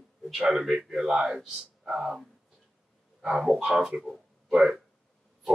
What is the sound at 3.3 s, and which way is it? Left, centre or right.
Speech, centre.